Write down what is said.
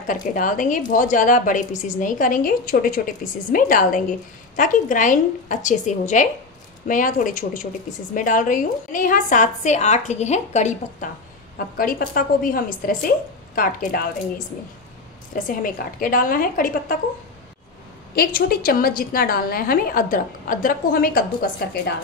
करके डाल देंगे। बहुत ज़्यादा बड़े पीसेस नहीं करेंगे, छोटे छोटे पीसेस में डाल देंगे ताकि ग्राइंड अच्छे से हो जाए। मैं यहाँ थोड़े छोटे छोटे पीसेस में डाल रही हूँ। मैंने यहाँ 7 से 8 लिए हैं कड़ी पत्ता। अब कड़ी पत्ता को भी हम इस तरह से काट के डाल देंगे इसमें। इस तरह से हमें काट के डालना है कड़ी पत्ता को। एक छोटी चम्मच जितना डालना है हमें अदरक। अदरक को हमें कद्दूकस करके डालना।